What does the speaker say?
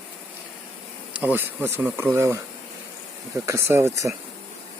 А ось вона, королева, яка красавиця.